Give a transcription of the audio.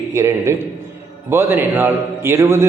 2. போதனை நாள் 20.